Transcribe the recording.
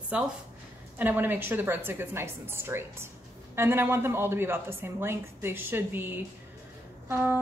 Itself, and I want to make sure the breadstick is nice and straight. And then I want them all to be about the same length. They should be,